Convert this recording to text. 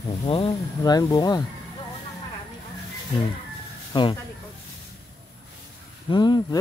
Oh, maraming bunga. Oh.